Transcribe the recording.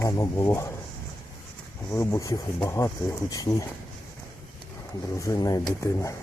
Погано було. Вибухів і багато, і гучні. Дружина і дитина.